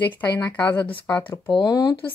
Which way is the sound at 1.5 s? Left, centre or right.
Left.